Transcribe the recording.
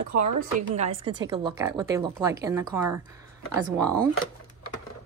The car, so you guys can take a look at what they look like in the car as well.